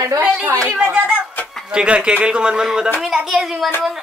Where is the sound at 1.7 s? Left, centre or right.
Centre.